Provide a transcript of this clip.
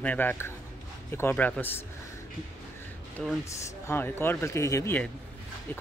मैं बैक एक और ब्राबस तो हाँ एक और, बल्कि ये भी है एक।